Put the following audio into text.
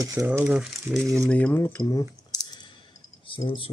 Але ми її не їмо, тому сенсу.